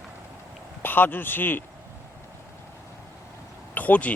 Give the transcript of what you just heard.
파주시 토지.